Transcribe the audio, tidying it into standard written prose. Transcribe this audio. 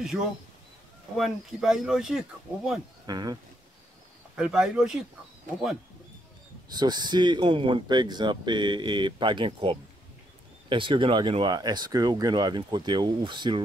Jo, ou konprann, ki pa ilojik, ou konprann? Fè l pa ilojik, ou konprann? So si yon moun, pa egzanp, pa gen kòb, èske yo gen dwa, èske ou gen dwa vin kote ou, ou si.